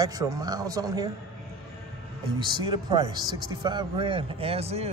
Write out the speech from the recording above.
Actual miles on here, and you see the price, 65 grand as is.